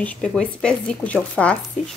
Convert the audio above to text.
A gente pegou esse pezico de alface.